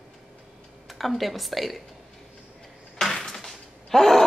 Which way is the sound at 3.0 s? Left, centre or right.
Centre.